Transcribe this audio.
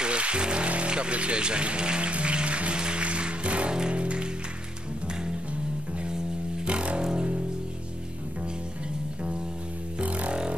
Cabaretier zijn.